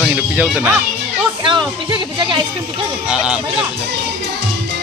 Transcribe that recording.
ꯄꯤꯖꯧꯗꯅ꯫ ꯑꯣꯀꯦ, ꯄꯤꯖꯒꯦ, ꯄꯤꯖꯒꯦ, ꯑꯥꯏꯁ ꯀ꯭ꯔꯤꯝ ꯄꯤꯖꯒꯦ꯫ ꯄꯤꯖꯧ, ꯄꯤꯖꯧ꯫